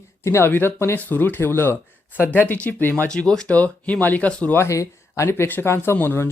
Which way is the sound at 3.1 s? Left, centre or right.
Centre.